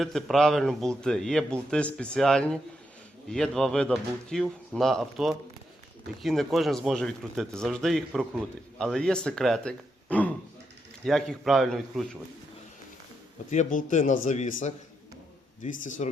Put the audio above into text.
Правильно болти. Є болти спеціальні, є два види болтів на авто, які не кожен зможе відкрутити. Завжди їх прокрутить. Але є секретик, як їх правильно відкручувати. От є болти на завісах 240.